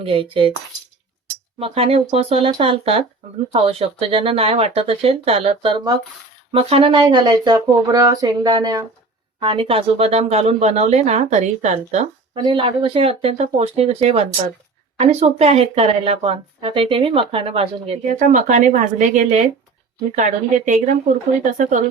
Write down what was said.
घ्यायचे. मखाने उपवासाला चालतात, आपण खाऊ शकतो. ज्यांना नाही वाटत असेल चालत तर मग मखाना नाही घालायचा, खोबरं, शेंगदाण्या आणि काजू बदाम घालून बनवले ना तरी चालतं. पण हे लाडू कसे अत्यंत पौष्टिक असे बनतात आणि सोपे आहेत करायला पण. आता इथे मी मखाना भाजून घेते. आता मखाने भाजले गेले, मी काढून घेते. एकदम कुरकुरीत असं करून.